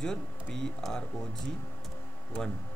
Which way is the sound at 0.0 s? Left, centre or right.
Centre.